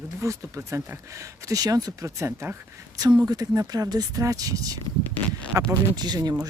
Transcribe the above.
w 200%, w 1000%, co mogę tak naprawdę stracić? A powiem Ci, że nie możesz.